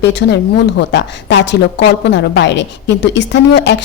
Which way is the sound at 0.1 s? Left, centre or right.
Left.